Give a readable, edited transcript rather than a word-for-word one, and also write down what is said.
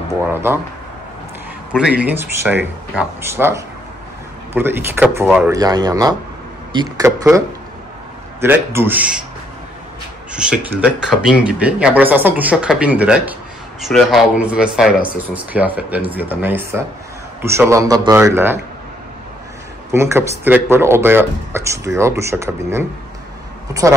Bu arada. Burada ilginç bir şey yapmışlar. Burada iki kapı var yan yana. İlk kapı direkt duş. Şu şekilde kabin gibi. Yani burası aslında duşa kabin direkt. Şuraya havlunuzu vesaire asıyorsunuz. Kıyafetlerinizi ya da neyse. Duş alanı da böyle. Bunun kapısı direkt böyle odaya açılıyor duşakabinin. Bu taraf.